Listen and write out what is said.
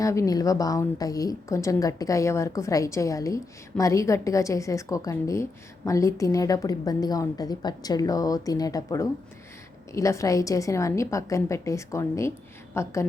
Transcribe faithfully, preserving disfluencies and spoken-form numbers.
అవి నిల్వ బాగుంటాయి. కొంచెం గట్టిగా అయ్యే వరకు ఫ్రై చేయాలి. మరీ గట్టిగా చేసేసుకోకండి, మళ్ళీ తినేటప్పుడు ఇబ్బందిగా ఉంటుంది పచ్చడిలో తినేటప్పుడు. ఇలా ఫ్రై చేసినవన్నీ పక్కన పెట్టేసుకోండి. పక్కన.